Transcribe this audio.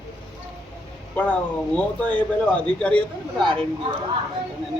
પણ હું તો એ પેલો અધિકારી હતો ને, પેલો આરએનબી વાળા, એને.